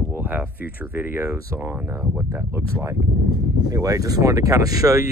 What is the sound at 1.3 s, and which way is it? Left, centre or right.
Speech, right.